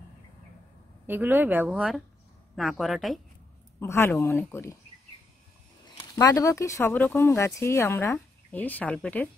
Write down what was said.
এগুলোই ব্যবহার না করাটাই ভালো মনে করি। বাদবাকি সব রকম গাছেই আমরা এই সালফেটের।